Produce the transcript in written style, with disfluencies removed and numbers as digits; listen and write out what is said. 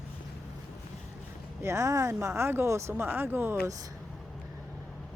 Yan, maagos, umaagos.